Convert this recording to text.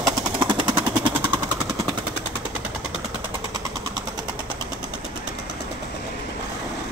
(no speech)